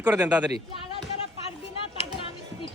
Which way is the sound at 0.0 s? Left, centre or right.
Centre.